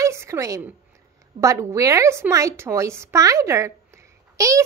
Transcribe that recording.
Ice cream. But where's my toy spider?